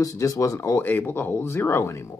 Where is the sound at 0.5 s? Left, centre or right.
Left.